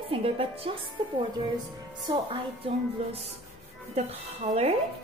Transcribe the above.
Finger, but just the borders so I don't lose the color.